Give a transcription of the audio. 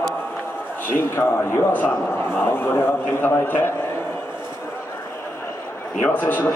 新川優愛さん、マウンドに上がっていただいて、三輪選手の。